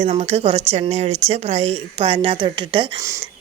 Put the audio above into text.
നമുക്ക് കുറച്ച് എണ്ണയൊഴിച്ച് ഫ്രൈ പാനിനകത്തോട്ടിട്ട്.